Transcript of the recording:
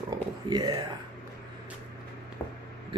Roll. Yeah.